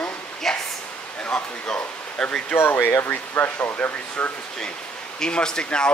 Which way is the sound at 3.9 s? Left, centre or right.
Left.